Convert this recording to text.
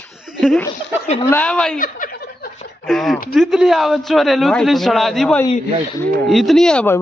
ले भाई, जितनी आवत छोरे ले उतनी सुना दी भाई, इतनी है भाई।